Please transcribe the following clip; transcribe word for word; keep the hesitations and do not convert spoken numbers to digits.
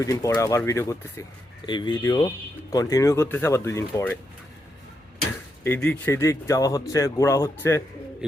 দুই দিন পরে আবার ভিডিও করতেছি। এই ভিডিও কন্টিনিউ করতেছি আবার দুই দিন পরে। এই দিক সেই দিক যাওয়া হচ্ছে, ঘোরা হচ্ছে।